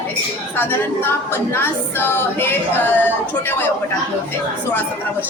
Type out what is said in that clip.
साधारणतः 50 हे छोट्या वयोगटातले होते, 16-17 वर्ष.